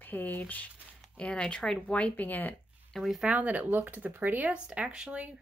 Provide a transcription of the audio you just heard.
Page, and I tried wiping it, and we found that it looked the prettiest actually.